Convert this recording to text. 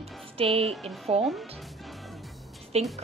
Stay informed, think.